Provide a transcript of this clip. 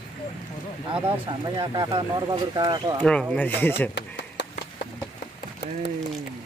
आदर्श हाम्रो यहाँ काका नरबहादुर काकाको।